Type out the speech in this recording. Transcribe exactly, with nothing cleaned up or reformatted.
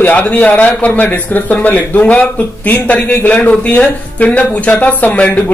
याद नहीं आ रहा है पर मैं डिस्क्रिप्शन में लिख दूंगा। तो तीन तरीके की ग्लैंड होती हैं। तो इनने पूछा था सबमैंडिबुलर।